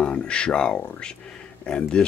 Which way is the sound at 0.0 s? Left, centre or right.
Centre.